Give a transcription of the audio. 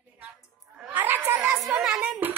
अरे चल इसको नाने।